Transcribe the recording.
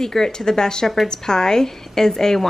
Secret to the best shepherd's pie is A1.